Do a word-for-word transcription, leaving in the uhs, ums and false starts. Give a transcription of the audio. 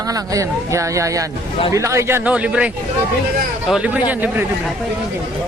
Lang, ayan. Yan, yan, yan. Pila kayo dyan, no, libre. Oh, libre dyan, libre, libre.